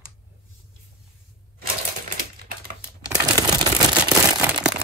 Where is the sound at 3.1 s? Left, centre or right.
Centre.